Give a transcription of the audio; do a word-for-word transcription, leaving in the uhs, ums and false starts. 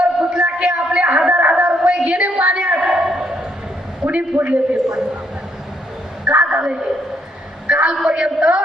फुटला की आपले हजार हजार रुपये गेले पाण्यात. कुणी फोडले पेपर? का झालं हे? कालपर्यंत.